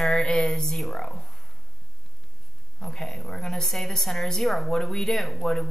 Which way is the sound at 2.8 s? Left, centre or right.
Centre.